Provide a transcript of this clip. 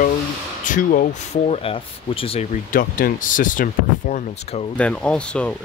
Code 204F, which is a reductant system performance code. Then also